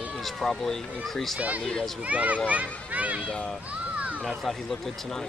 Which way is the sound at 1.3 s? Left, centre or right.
Right.